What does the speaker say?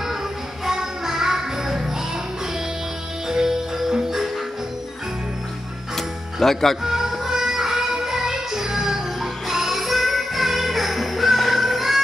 Đây coi.